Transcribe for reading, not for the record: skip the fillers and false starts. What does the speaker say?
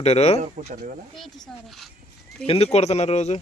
కొట్టారు? ఎందుకు కొడుతున్నారు రోజు?